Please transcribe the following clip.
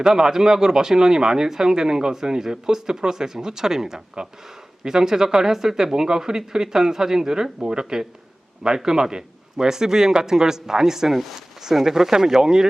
그다음 마지막으로 머신러닝 많이 사용되는 것은 이제 포스트 프로세싱 후처리입니다. 그러니까 위상 최적화를 했을 때 뭔가 흐릿흐릿한 사진들을 뭐 이렇게 말끔하게 뭐 SVM 같은 걸 많이 쓰는데 그렇게 하면 0, 1,